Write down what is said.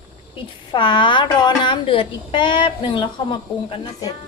ปิดฝารอน้ำเดือดอีกแป๊บหนึ่งแล้วเข้ามาปรุงกันนะจ๊ะ